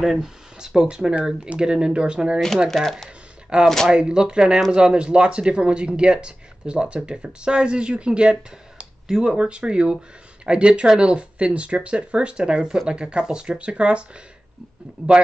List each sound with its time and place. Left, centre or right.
0.0 s speech: centre
0.6 s speech: centre
2.7 s speech: centre
3.5 s speech: right